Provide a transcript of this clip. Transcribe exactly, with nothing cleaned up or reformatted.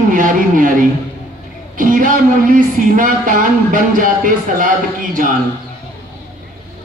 न्यारी न्यारी, खीरा मूली सीना तान बन जाते सलाद की जान।